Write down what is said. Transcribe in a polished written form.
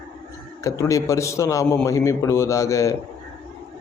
கர்த்தருடைய பரிசுத்த நாமம் மகிமைப்படுவதாக.